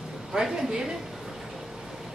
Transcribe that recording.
Vai entender, né?